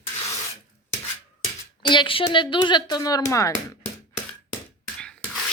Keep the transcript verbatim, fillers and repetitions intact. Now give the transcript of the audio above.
Якщо не дуже, то нормально.